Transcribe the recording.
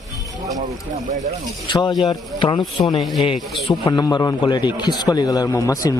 6301, super number 1 quality, ખિસકોલી કલરમાં machine.